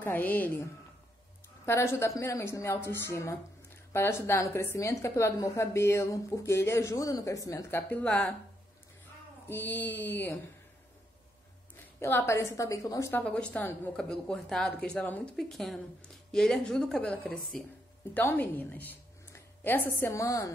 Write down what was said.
Ele para ajudar primeiramente na minha autoestima, para ajudar no crescimento capilar do meu cabelo, porque ele ajuda no crescimento capilar. E pela aparência também, que eu não estava gostando do meu cabelo cortado, que estava muito pequeno. E ele ajuda o cabelo a crescer. Então, meninas, essa semana